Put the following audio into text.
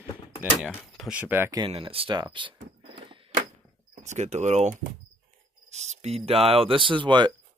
Then you push it back in and it stops. Let's get the little speed dial. This is what